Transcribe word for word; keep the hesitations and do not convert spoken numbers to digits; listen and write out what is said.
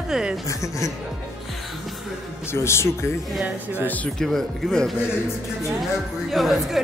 She was shook, eh? Yeah, she was. She was shook. Give her, give her a bag. Yeah. Yo, what's good?